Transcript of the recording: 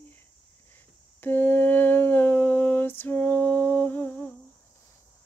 Billows roll.